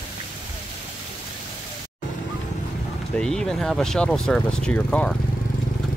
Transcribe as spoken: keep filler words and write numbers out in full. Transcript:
They even have a shuttle service to your car.